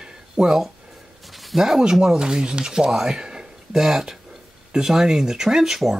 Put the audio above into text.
Well, that was one of the reasons why that designing the